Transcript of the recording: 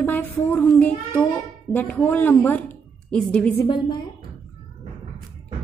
By 4 होंगे तो that whole number is divisible by.